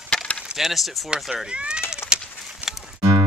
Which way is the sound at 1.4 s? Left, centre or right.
Centre.